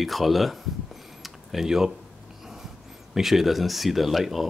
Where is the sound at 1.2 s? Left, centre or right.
Centre.